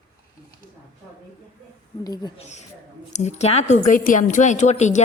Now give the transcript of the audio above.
ઉડી ગઈ. ક્યાં તું ગઈ હતી? આમ જોઈ ચોટી ગયા.